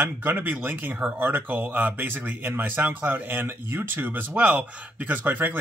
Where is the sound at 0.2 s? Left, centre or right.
Right.